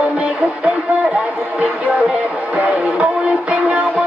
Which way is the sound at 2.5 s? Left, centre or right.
Right.